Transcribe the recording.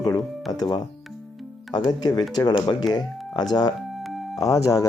ಅಥವಾ ಅಗತ್ಯ ವೆಚ್ಚಗಳ ಬಗ್ಗೆ.